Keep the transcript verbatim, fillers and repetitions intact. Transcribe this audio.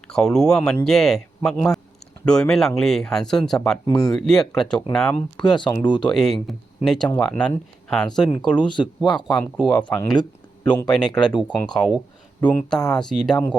เขารู้ว่ามันแย่มากๆ โดยไม่ลังเล หานเซินสะบัดมือเรียกกระจกน้ำเพื่อส่องดูตัวเอง ในจังหวะนั้น หานเซินก็รู้สึกว่าความกลัวฝังลึกลงไปในกระดูกของเขา ดวงตาสีดำของ